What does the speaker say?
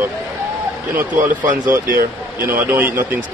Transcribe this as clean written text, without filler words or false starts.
You know, to all the fans out there, you know, I don't eat nothing.